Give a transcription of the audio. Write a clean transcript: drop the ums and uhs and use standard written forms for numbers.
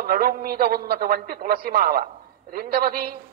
నడుం మీద ఉన్నటువంటి తులసిమాల. రెండవది.